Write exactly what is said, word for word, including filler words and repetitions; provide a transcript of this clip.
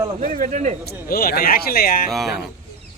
ఆ.